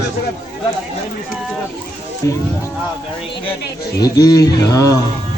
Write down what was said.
Sige.